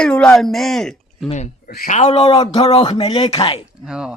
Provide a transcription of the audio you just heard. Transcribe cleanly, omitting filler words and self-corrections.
ওলাল mail. Mail. চাউলৰ অৰ্ধৰস মেলে খায়।